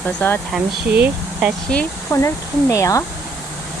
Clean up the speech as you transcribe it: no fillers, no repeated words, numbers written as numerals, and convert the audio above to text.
싶어서 잠시 다시 폰을 켰네요.